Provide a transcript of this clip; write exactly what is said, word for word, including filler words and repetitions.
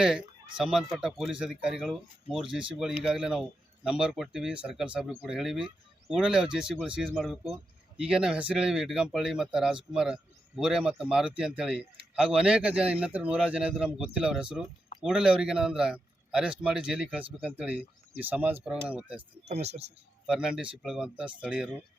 ಸಂಬಂಧಪಟ್ಟ ಪೊಲೀಸ್ ಅಧಿಕಾರಿಗಳು ಮೂರು ಜೆ ಸಿ ಬಿಗಳು ಈಗಾಗಲೇ ನಾವು ನಂಬರ್ ಕೊಟ್ಟಿವಿ, ಸರ್ಕಲ್ ಸಾಹೇಬ್ರಿಗೆ ಕೂಡ ಹೇಳಿವಿ. ಕೂಡಲೇ ಅವು ಜೆ ಸಿ ಬಿಗಳು ಸೀಸ್ ಮಾಡಬೇಕು. ಈಗ ನಾವು ಹೆಸರು ಹೇಳಿವಿ, ಇಟ್ಗಂಪಳ್ಳಿ ಮತ್ತು ರಾಜ್ಕುಮಾರ್ ಬೋರೆ ಮತ್ತು ಮಾರುತಿ ಅಂತೇಳಿ, ಹಾಗೂ ಅನೇಕ ಜನ ಇನ್ನತ್ರ ನೂರಾರು ಜನ ಇದ್ರು, ನಮ್ಗೆ ಗೊತ್ತಿಲ್ಲ ಅವ್ರ ಹೆಸರು. ಕೂಡಲೇ ಅವರಿಗೆ ಏನಂದ್ರೆ ಅರೆಸ್ಟ್ ಮಾಡಿ ಜೈಲಿಗೆ ಕಳಿಸ್ಬೇಕಂತೇಳಿ ಈ ಸಮಾಜ ಪರವಾಗಿ ನಾನು ಒತ್ತಾಯಿಸ್ತೀನಿ. ತಮ್ಮ ಹೆಸರು ಸರ್? ಫರ್ನಾಂಡಿಸ್ ಶಿಪ್ಳಗ ಅಂತ ಸ್ಥಳೀಯರು.